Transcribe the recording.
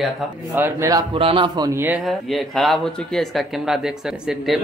था। और मेरा पुराना फोन ये है, ये खराब हो चुकी है, इसका कैमरा देख सकते हैं, टेप।